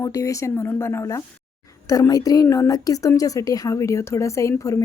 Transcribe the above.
Motivation म्हणून बनवला. तर मैत्रिणींनो, नक्कीच तुमच्यासाठी हा व्हिडिओ थोडासा इन्फॉर्मेटिव्ह.